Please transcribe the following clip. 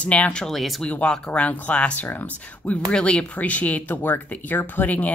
Naturally, as we walk around classrooms, we really appreciate the work that you're putting in.